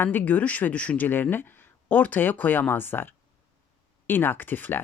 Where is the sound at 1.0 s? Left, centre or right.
Left.